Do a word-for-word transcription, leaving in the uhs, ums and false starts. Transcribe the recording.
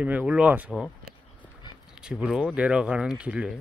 올라와서 집으로 내려가는 길에.